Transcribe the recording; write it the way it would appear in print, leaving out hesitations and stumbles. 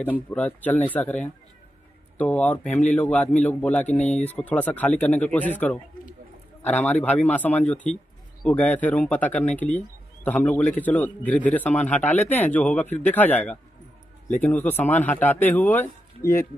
एकदम पूरा चल नहीं सक रहे हैं। तो और फैमिली लोग, आदमी लोग बोला कि नहीं, इसको थोड़ा सा खाली करने की कोशिश करो। और हमारी भाभी माँ सामान जो थी वो गए थे रूम पता करने के लिए। तो हम लोग बोले कि चलो धीरे धीरे सामान हटा लेते हैं, जो होगा फिर देखा जाएगा। लेकिन उसको सामान हटाते हुए ये।